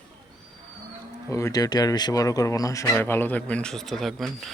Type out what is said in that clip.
ভিডিওটি আর বেশি বড় করব না। সবাই ভালো থাকবেন, সুস্থ থাকবেন।